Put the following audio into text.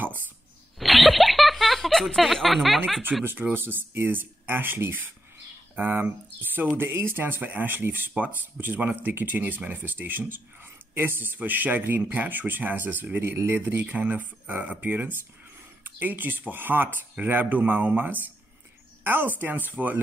Pulse. So today our mnemonic for tuberous sclerosis is ash leaf. So the A stands for ash leaf spots, which is one of the cutaneous manifestations. S is for shagreen patch, which has this very leathery kind of appearance. H is for heart rhabdomyomas. L stands for